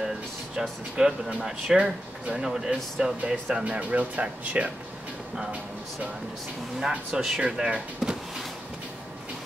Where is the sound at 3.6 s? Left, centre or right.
Right.